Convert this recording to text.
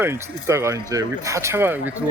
있다가 이제 여기 다 차가 여기 들어.